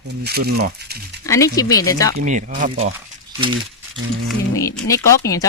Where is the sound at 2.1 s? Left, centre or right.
Centre.